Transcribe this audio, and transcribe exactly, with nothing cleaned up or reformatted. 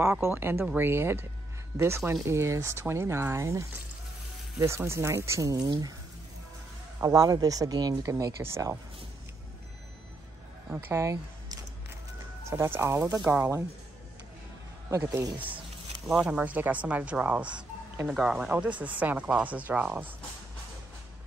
Sparkle and the red. This one is twenty-nine. This one's nineteen. A lot of this, again, you can make yourself. Okay. So that's all of the garland. Look at these. Lord have mercy, they got somebody draws in the garland. Oh, this is Santa Claus's draws.